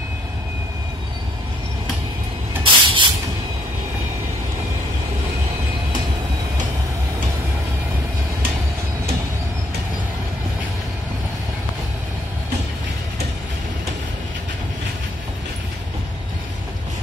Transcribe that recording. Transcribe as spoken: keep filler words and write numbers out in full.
(no speech)